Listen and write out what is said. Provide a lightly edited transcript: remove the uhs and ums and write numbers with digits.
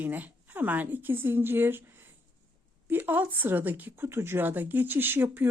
Yine hemen 2 zincir, bir alt sıradaki kutucuğa da geçiş yapıyorum.